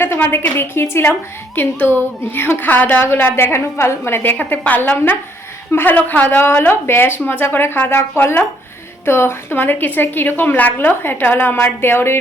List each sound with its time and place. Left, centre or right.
0.0 s a woman's voice: left